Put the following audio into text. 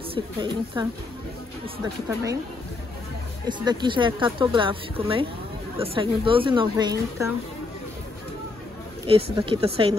50. Esse daqui também. Esse daqui já é cartográfico, né? Tá saindo 12,90. Esse daqui tá saindo